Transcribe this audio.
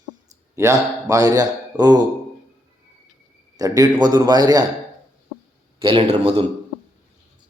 या बाहेर या, ओ त्या डेटमधून बाहेर या, कॅलेंडरमधून.